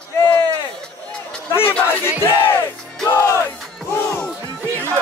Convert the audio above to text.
Yeah! Viva de 3, 2, 1, viva!